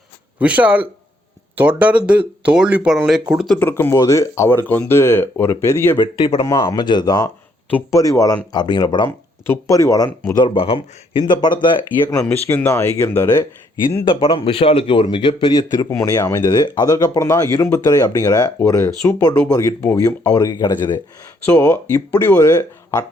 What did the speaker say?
விஷால் தொடர்ந்து தோல்வி படங்களே கொடுத்துட்டு இருக்கும்போது அவருக்கு வந்து ஒரு பெரிய வெற்றி படமாக அமைஞ்சது தான் துப்பறிவாளன் அப்படிங்கிற படம். துப்பறிவாளன் முதல் பாகம். இந்த படத்தை இயக்குனர் மிஷ்கின் தான் இயக்கியிருந்தார். இந்த படம் விஷாலுக்கு ஒரு மிகப்பெரிய திருப்பு முனையாக அமைந்தது. அதற்கப்புறம் தான் இரும்பு திரை அப்படிங்கிற ஒரு super duper hit மூவியும் அவருக்கு கிடைச்சிது. ஸோ இப்படி ஒரு